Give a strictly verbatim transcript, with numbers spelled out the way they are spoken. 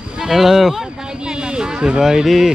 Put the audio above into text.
Hello. Sabaidi.